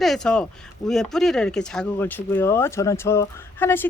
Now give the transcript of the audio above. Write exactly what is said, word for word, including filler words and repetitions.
그래서 위에 뿌리를 이렇게 자극을 주고요. 저는 저 하나씩.